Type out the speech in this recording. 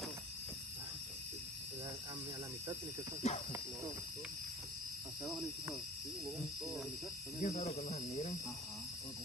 A la mitad tiene que estar. No, hacia abajo tiene que estar. Sí, mira, todo. A la mitad. Bien raro que no se miren. Ajá.